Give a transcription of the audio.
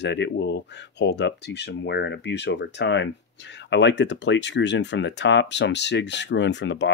That it will hold up to some wear and abuse over time. I like that the plate screws in from the top. Some SIGs screw in from the bottom.